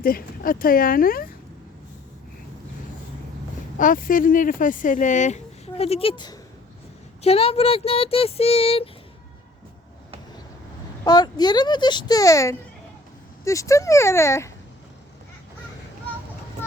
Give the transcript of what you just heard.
Hadi at ayağını. Aferin Elif Asel'e. Hadi git. Kenan Burak neredesin? Yere mi düştün? Düştün mü yere?